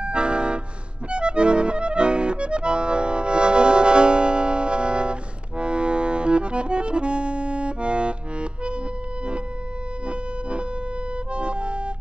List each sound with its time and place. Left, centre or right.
0.0 s music: right
1.1 s accordion: right
11.3 s organ: right